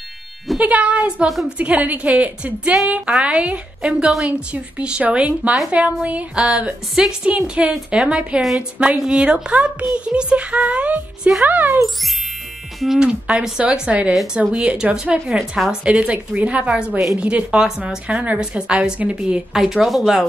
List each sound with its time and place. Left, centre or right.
0.6 s a woman's voice: right
11.4 s a child's voice: right
12.8 s a woman's voice: centre
13.3 s a woman's voice: centre
15.3 s speech: centre
15.7 s a woman's voice: centre
19.5 s speech: centre